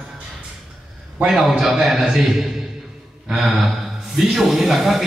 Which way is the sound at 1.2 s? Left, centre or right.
Centre.